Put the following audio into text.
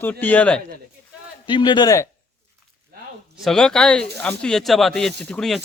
तो TL आहे, team leader आहे. सगळं काय आमची याच्या बात याच्या तिकडून याच्या.